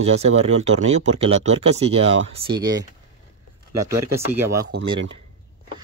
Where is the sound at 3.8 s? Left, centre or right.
Centre.